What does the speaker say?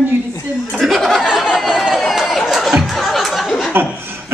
You to send.